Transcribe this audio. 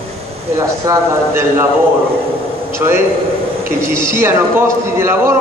È la strada del lavoro, cioè che ci siano posti di lavoro.